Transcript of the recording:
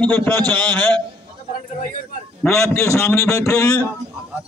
को पहुंचाया है, वो आपके सामने बैठे हैं।